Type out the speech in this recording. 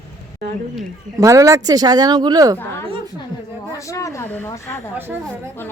ভালো লাগছে সাজানোগুলো? অসাধারণ, অসাধারণ।